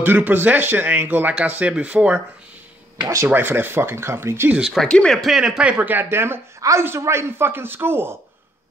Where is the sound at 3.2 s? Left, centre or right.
Right.